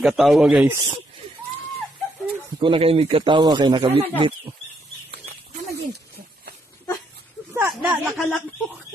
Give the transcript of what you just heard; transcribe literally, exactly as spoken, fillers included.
Katawa guys. Kung na kayo may katawa kay nakabitbit. Sa, na, nakalakok.